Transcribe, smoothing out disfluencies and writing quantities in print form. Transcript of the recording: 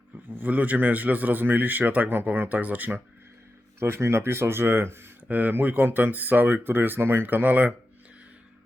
Wy ludzie mnie źle zrozumieliście, ja tak wam powiem, tak zacznę. Ktoś mi napisał, że mój content cały, który jest na moim kanale,